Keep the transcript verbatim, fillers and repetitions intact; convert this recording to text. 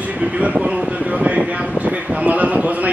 ड्युटीवर कोण होतं किंवा काही ते आमच्या काही आम्हाला महत्त्वाचं नाही.